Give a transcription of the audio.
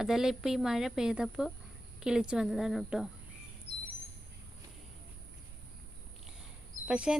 അതെല്ലാം ഇപ്പോൾ ഈ മഴ പെയ്തപ്പോൾ കിളിച്ച് വന്നതാണ് കേട്ടോ. പക്ഷേ.